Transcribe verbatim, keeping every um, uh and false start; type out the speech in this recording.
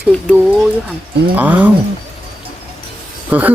ถูกดูอยู่หั่น อ้าว ก็คือ